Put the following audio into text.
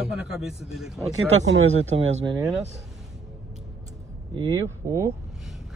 Na cabeça dele aqui. Ó, quem tá com nós aí também, as meninas. E o...